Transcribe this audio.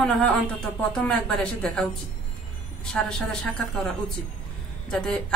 মনে হয় অন্তত প্রথম একবার এসে দেখা উচিত, স্যারের সাথে সাক্ষাৎ করা উচিত, যাতে।